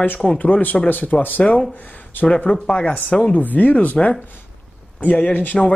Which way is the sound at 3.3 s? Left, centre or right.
Left.